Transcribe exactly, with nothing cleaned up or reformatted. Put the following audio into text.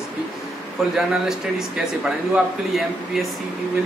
की full general studies कैसे पढ़ें, जो आपके लिए M P P S C के।